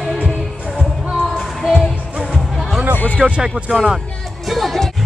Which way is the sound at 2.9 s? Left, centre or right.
Left.